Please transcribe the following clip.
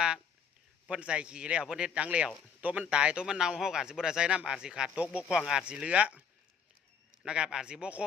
เพิ่นใส่ขี้แล้วเพิ่นเฮ็ดหยังแล้วตัวมันตายตัวมันเน่าเฮาก็อาจสิบ่ได้ใส่น้ำอาจสิขาดตกบกพร่องอาจสิเหลือ นะครับอาจสิบ่ครบ